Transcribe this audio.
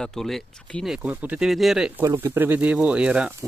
Le zucchine, come potete vedere, quello che prevedevo era